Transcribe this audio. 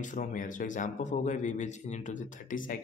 From here. So example for we will change into the 30 seconds.